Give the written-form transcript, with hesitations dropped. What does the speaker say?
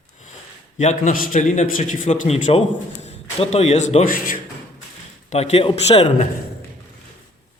Jak na szczelinę przeciwlotniczą, to to jest dość takie obszerne.